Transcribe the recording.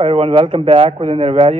Everyone, welcome back with another very